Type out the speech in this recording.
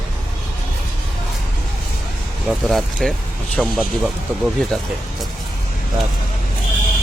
গত রাত্রে সোমবার দিবাগত গভীর রাতে রাত।